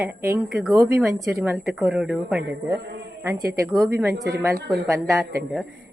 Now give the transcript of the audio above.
ಎಂಕ್ ಗೋಬಿ ಮಂಚೂರಿ ಮಲ್ತ್ ಕೊರೊಡು ಪಂಡುದು. ಅಂಚೆತೆ ಗೋಬಿ ಮಂಚೂರಿ ಮಲ್ಪುನ್ ಪಂದಾತುಂಡು.